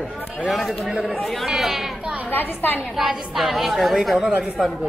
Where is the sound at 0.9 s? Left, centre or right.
Centre.